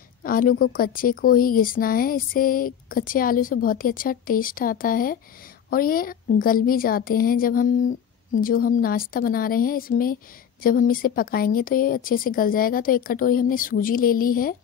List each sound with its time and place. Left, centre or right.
0.2 s a woman's voice: left